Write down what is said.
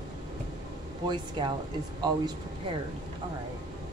Boy Scout is always prepared. All right.